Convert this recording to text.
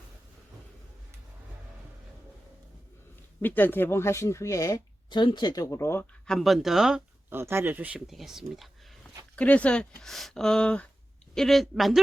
밑단 재봉하신 후에 전체적으로 한 번 더 다려주시면 되겠습니다. 그래서 이래 만들.